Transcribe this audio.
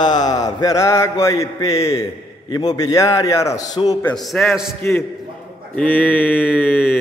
Verágua, IP Imobiliária, Araçu, Sesc e